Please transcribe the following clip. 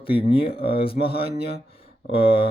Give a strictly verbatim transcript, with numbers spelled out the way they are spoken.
Активні е, змагання. Е,